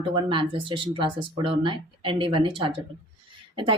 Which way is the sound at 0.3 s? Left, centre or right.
Right.